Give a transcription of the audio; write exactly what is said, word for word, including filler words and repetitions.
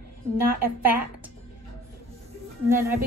Not a fact. And then I